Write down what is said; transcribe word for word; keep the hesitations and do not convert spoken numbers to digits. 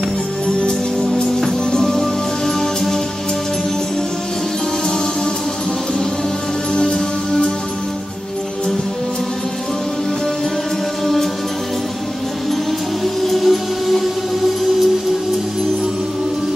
(no speech)